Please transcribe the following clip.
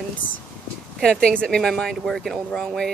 And kind of things that made my mind work in all the wrong ways.